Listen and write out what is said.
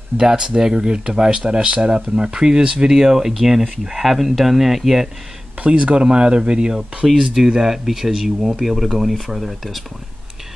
That's the Egremogriff device that I set up in my previous video. Again, if you haven't done that yet, please go to my other video. Please do that because you won't be able to go any further at this point.